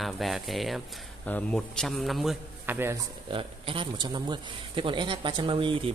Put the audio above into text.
Về cái 150 ABS SH 150. Thế còn SH 350 thì.